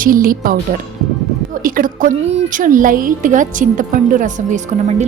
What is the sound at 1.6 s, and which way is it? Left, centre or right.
A woman's voice, right.